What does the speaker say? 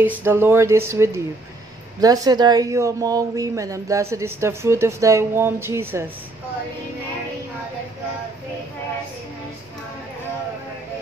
The Lord is with you. Blessed are you among women, and blessed is the fruit of thy womb, Jesus. Holy Mary, Mother of God, pray for us sinners, now and at the hour of our death.